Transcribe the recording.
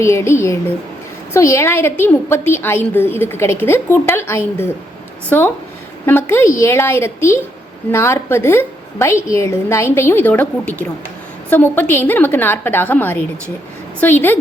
7 7. So 7035 இதுக்கு கிடைக்குது, கூட்டல் 5. ஸோ நமக்கு 7040/7. இந்த ஐந்தையும் இதோட கூட்டிக்கிறோம். ஸோ 35 நமக்கு 40ஆக மாறிடுச்சு. ஸோ இது.